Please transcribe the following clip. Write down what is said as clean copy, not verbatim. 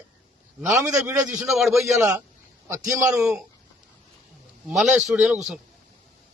నా మీద వీడియో తీసిండో వాడు పోయి ఇలా ఆ తీర్మానం మలయ స్టూడియోలో కూర్చున్నాడు.